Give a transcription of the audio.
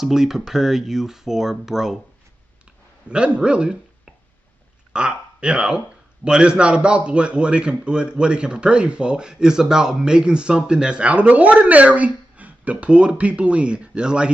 Prepare you for, bro? Nothing really. But it's not about what it can prepare you for. It's about making something that's out of the ordinary to pull the people in. Just like